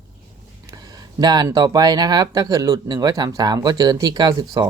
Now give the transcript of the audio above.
ด่านต่อไปนะครับ ถ้าเกิดหลุด 133 ก็เจอที่ 92